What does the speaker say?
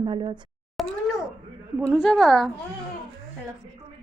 ভালো আছে। বুনু যাবা?